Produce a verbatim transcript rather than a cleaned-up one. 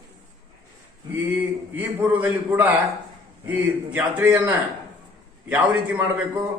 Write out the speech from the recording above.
ಈ ಈ ಪೂರ್ವದಲ್ಲಿ ಕೂಡ ಈ ಜಾತ್ರೆಯನ್ನ ಯಾವ ರೀತಿ ಮಾಡಬೇಕು.